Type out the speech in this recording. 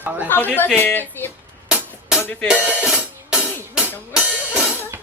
คนที่สี่ คนที่สี่